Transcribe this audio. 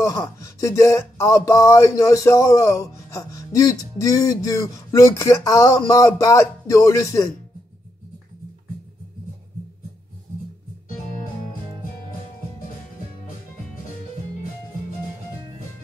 Today I buy no sorrow. Do, do, do. Look out my back door, listen.